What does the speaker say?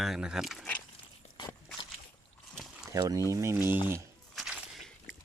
ากนะครับ แถวนี้ไม่มี